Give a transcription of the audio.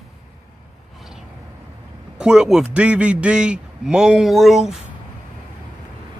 Equipped with DVD, moonroof.